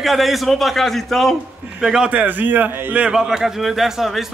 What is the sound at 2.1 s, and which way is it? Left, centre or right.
Speech, right.